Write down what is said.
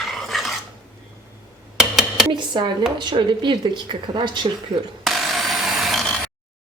Mikserle şöyle bir dakika kadar çırpıyorum.